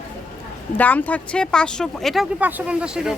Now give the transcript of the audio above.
দাম থাকছে 500, এটাও কি 550?